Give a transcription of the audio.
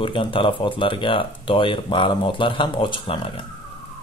Ko'rgan talafotlarga doir ma'lumotlar ham ochiqlanmagan.